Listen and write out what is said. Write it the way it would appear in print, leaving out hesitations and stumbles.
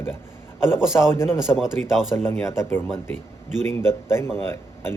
Alam ko sahod niya no, nasa mga 3,000 lang yata per month eh. During that time, mga ano.